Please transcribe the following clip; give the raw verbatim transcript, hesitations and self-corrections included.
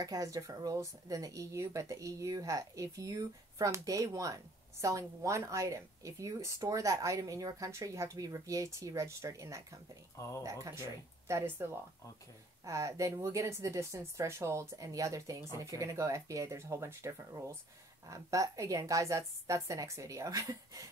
Has different rules than the E U, but the E U, ha- if you, from day one, selling one item, if you store that item in your country, you have to be V A T registered in that company, Oh, that country. okay. That is the law. Okay. Uh, then we'll get into the distance thresholds and the other things. And if you're Okay. gonna go F B A, there's a whole bunch of different rules. Um, but again, guys, that's, that's the next video.